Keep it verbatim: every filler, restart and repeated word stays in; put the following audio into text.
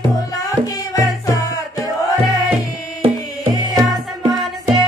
फूलों की बरसात हो रही, आसमान से।